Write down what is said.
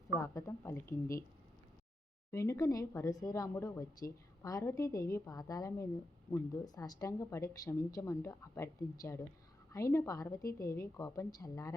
స్వాగతం పలికింది. వెనుకనే పరశురాముడు వచ్చి పార్వతీదేవి పాదాల ముందు సాష్టాంగపడి క్షమించమంటూ అభ్యర్థించాడు. అయినా పార్వతీదేవి కోపం చల్లారలేదు.